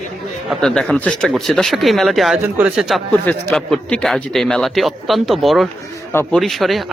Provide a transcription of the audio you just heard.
আপনার দেখানোর চেষ্টা করছি। দর্শক, এই মেলাটি আয়োজন করেছে চাঁদপুর প্রেস ক্লাব কর্তৃক আয়োজিত। এই মেলাটি অত্যন্ত বড় পরিসরে।